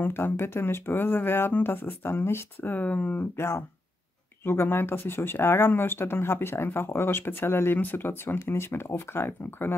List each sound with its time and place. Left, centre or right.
0.0 s speech: left